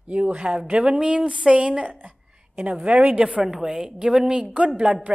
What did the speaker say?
You have driven me insane in a very different way, given me good blood pressure.